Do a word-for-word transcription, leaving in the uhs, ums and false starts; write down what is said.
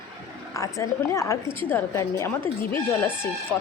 আচার হলে আর কিছু দরকার নেই, আমার তো জিভে জল আসছে।